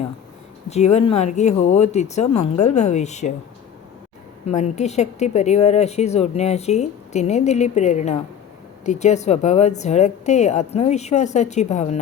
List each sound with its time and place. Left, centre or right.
0.9 s speech: centre
4.4 s speech: left